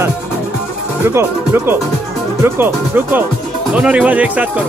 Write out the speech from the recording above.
रुको रुको रुको रुको, दोनों रिवाज एक साथ करो।